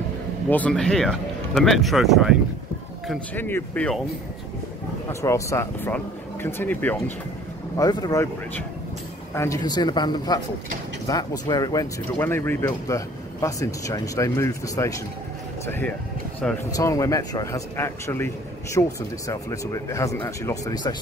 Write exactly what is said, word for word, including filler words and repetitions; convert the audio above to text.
Wasn't here. The metro train continued beyond, that's where I was sat at the front, continued beyond, over the road bridge, and you can see an abandoned platform. That was where it went to, but when they rebuilt the bus interchange, they moved the station to here. So the Tyne and Wear Metro has actually shortened itself a little bit. It hasn't actually lost any stations.